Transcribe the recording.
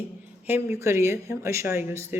Hem yukarıyı hem aşağıyı gösteriyor.